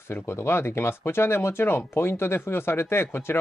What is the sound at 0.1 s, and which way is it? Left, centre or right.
Speech, left.